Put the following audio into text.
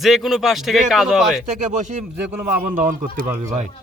যে কোনো পাশ থেকে কাজ হবে, পাশ থেকে বসে যে কোনো মা বোন দহন করতে পারবে ভাই।